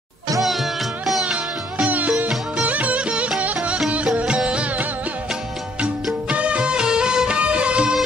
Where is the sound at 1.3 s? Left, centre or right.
Right.